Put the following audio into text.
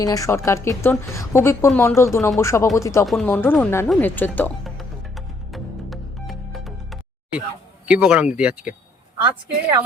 সরকার কীর্তন, হবিবপুর মণ্ডল ২ নম্বর সভাপতি তপন মণ্ডল, অন্যান্য নেতৃত্ব। কি প্রোগ্রাম দিদি আজকে? আজকে।